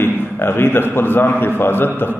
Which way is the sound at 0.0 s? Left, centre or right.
Left.